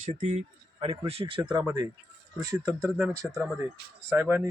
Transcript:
शेती आणि कृषी क्षेत्रामध्ये, कृषी तंत्रज्ञान क्षेत्रामध्ये साहेबांनी.